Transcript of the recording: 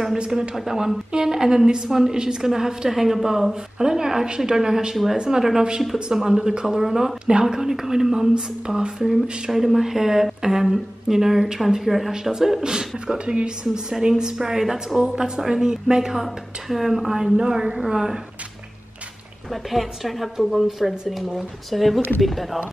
I'm just gonna tuck that one in, and then this one is just gonna have to hang above. I don't know, I actually don't know how she wears them. I don't know if she puts them under the collar or not. Now I'm gonna go into mum's bathroom, straighten my hair, and, you know, try and figure out how she does it. I've got to use some setting spray. That's all, that's the only makeup term I know. Right. My pants don't have the long threads anymore, so they look a bit better.